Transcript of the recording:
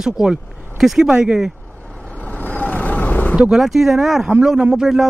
Call किसकी bike है ये? तो गलत चीज़ है ना यार। हम लोग नंबर प्लेट लगा।